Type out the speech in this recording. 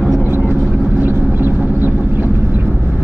Ist auch gut.